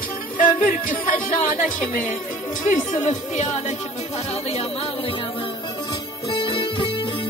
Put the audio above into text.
Ömür qısa jalə kimi, bir sınıq piyalə kimi paralıyam, ağrıyam.